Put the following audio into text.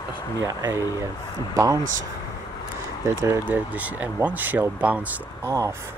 Yeah, a bounce. One shell bounced off.